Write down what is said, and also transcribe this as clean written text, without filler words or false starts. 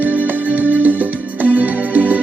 (no speech)